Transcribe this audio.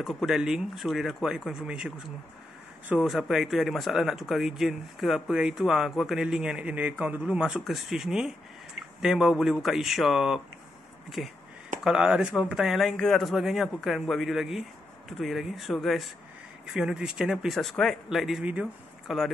Aku dah link, so dia dah kuat account information aku semua. So siapa hari tu yang ada masalah nak tukar region ke apa hari tu, aku kena link yang Nintendo account tu dulu, masuk ke Switch ni, then baru boleh buka eShop. Okay. Kalau ada sebarang pertanyaan lain ke atau sebagainya, aku akan buat video lagi, tutorial lagi. So guys, if you are new to this channel, please subscribe, like this video. Kalau ada